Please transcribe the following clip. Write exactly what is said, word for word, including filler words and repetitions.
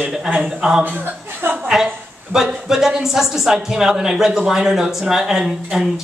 And um, and, but but then Incesticide came out, and I read the liner notes, and I and and.